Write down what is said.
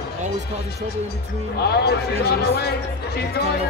Always causing trouble in between. All right, she's on her way. She's going.